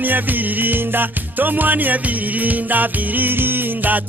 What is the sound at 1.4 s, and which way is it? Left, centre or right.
Music, right.